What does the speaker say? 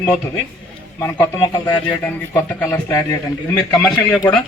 పోతుంది. మనం కొత్త మొక్కలు తయారు చేయడానికి, కొత్త కలర్స్ తయారు చేయడానికి, ఇది మీరు కమర్షియల్గా కూడా.